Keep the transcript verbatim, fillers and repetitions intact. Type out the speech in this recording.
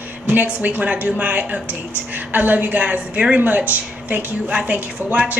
next week when I do my update. I love you guys very much. Thank you. I thank you for watching.